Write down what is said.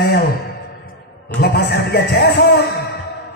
Lepas servisnya Jason.